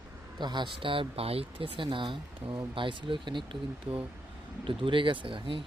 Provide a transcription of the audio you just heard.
তো হাঁসটা আর বাইতেছে না, তো বাইছিল ওইখানে একটু, কিন্তু একটু দূরে গেছে। হ্যাঁ।